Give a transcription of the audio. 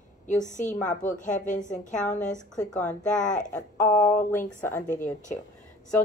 You'll see my book, Heaven's Encounters. Click on that, and all links are under there too. So